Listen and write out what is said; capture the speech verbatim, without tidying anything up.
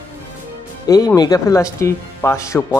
এই মেগাফ্ল্যাশটি পাঁচশো।